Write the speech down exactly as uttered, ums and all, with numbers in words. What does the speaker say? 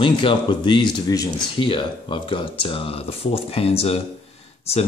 Link up with these divisions here. I've got uh, the fourth Panzer,